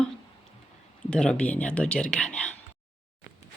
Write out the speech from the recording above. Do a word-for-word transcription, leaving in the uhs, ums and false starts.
Do robienia, do dziergania.